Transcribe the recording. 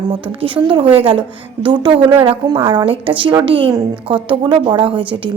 মতন। কি সুন্দর হয়ে গেল, দুটো হলো এরকম, আর অনেকটা ছিল ডিম, কতগুলো বড়া হয়েছে ডিম।